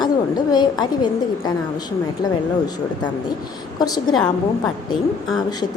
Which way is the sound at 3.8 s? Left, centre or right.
Centre.